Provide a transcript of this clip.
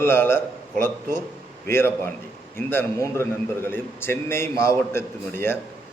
பொருளாளர் கொளத்தூர் வீரபாண்டி. இந்த 3 நண்பர்களையும் சென்னை மாவட்டத்தினுடைய